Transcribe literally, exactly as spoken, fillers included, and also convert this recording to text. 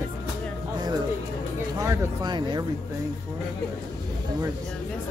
I had a, it's hard to find everything for her, but we're